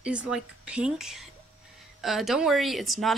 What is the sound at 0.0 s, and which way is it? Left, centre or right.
Speech, centre.